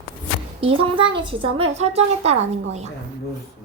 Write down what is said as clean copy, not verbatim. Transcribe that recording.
이 성장의 지점을 설정했다라는 거예요. 안 보였어.